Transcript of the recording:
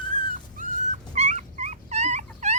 (no speech)